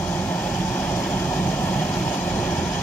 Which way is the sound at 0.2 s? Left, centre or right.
Left.